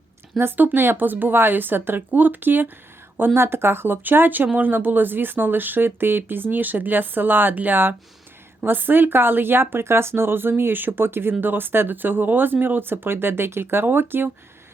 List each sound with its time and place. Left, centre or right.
0.3 s speech: right